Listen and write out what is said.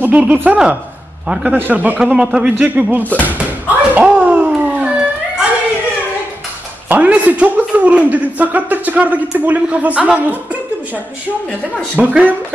Durdursana. Arkadaşlar bakalım atabilecek mi Bulut? Ay. Aa! Annesi çok hızlı vuruyorum dedin. Sakatlık çıkardı gitti, Buğlem'in kafasından vurdu. Ama top çok yumuşak, bir şey olmuyor değil mi aşkım? Bakayım.